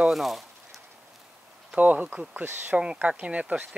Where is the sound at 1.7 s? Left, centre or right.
Right.